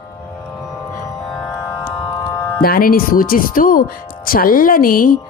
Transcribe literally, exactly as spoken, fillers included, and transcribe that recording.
దానిని సూచిస్తూ చల్లని.